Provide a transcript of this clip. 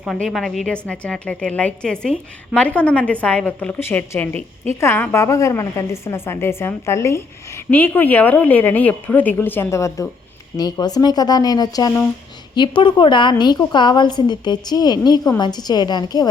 మన వీడియోస్ నచ్చినట్లయితే లైక్ చేసి మరికొంతమంది సాయి భక్తులకు షేర్ చేయండి. ఇక బాబాగారు మనకు అందిస్తున్న సందేశం, తల్లి నీకు ఎవరూ లేరని ఎప్పుడూ దిగులు చెందవద్దు. నీకోసమే కదా నేను వచ్చాను. ఇప్పుడు కూడా నీకు కావాల్సింది తెచ్చి నీకు మంచి చేయడానికి.